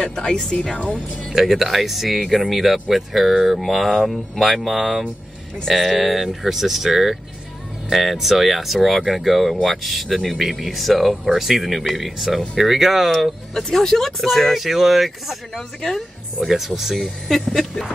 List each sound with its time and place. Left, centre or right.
0.0 s speech: left
1.3 s speech: centre
13.7 s speech: centre
14.4 s speech: centre
17.3 s a sound: centre